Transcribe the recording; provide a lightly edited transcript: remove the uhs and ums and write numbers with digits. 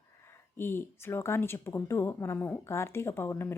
ఈ శ్లోకాన్ని చెప్పుకుంటూ మనము కార్తీక పౌర్ణమి.